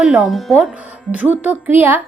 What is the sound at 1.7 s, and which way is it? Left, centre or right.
Music, right.